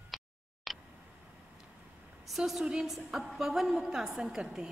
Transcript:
So students, अब पवन मुक्तासन करते हैं।